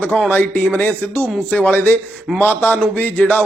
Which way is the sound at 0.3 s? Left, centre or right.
Left.